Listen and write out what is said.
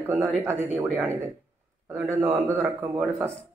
ഒരു അതിഥി കൂടിയാണിത്. അതുകൊണ്ട് നോമ്പ് തുറക്കുമ്പോൾ ഫസ്റ്റ്.